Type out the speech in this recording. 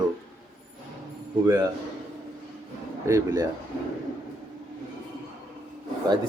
उभ्या ए बिल्या काय.